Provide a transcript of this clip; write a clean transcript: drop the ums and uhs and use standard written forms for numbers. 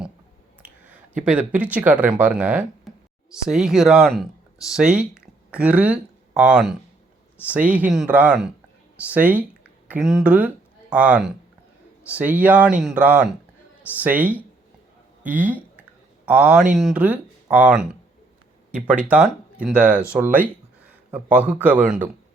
இப்போ இதை பிரித்து காட்டுறேன் பாருங்கள். செய்கிறான் செய் கிரு ஆண், செய்கின்றான் செய் கின்று ஆண், செய்யானின்றான் செய் இ ஆனின்று ஆண். இப்படித்தான் இந்த சொல்லை பகுக்க வேண்டும்.